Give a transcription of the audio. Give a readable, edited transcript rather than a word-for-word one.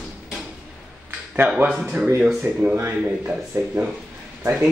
That wasn't a real signal, I made that signal. I think.